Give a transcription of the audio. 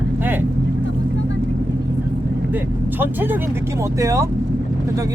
네. 네, 전체적인 느낌 어때요? 현장님?